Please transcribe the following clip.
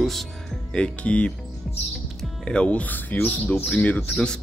É que é os fios do primeiro